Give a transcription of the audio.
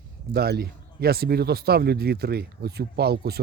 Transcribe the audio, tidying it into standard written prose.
Далі. Я собі тут оставлю 2-3, оцю палку.